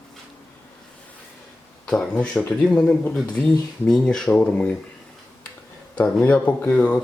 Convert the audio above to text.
Так, ну що, тоді в мене буде дві міні-шаурми. Так, ну я поки.